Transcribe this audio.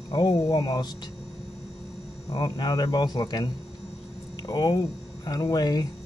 Oh, almost. Oh, now they're both looking. Oh, out of the way.